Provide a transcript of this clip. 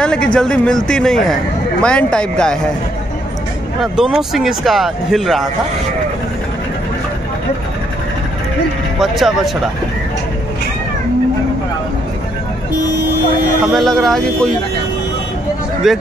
लेकिन जल्दी मिलती नहीं है। मैन टाइप गाय है ना, दोनों सिंग इसका हिल रहा था। बच्चा बछड़ा, हमें लग रहा है कि कोई।